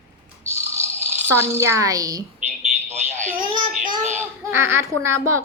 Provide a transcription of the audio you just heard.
ซอนใหญ่ จริงๆตัวใหญ่ อ่ะคุณนาบอก